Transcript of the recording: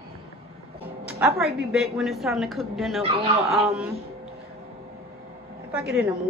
I'll probably be back when it's time to cook dinner, or if I get in the mood.